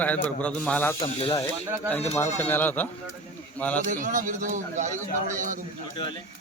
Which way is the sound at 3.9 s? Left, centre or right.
Right.